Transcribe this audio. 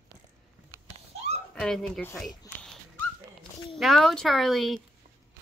And I think you're tight. No, Charlie.